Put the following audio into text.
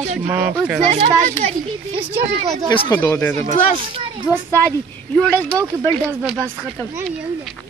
माफ कर। इसको दो दे दे बस। दो सादी यो डस बाऊ के बल डस बस खत्म।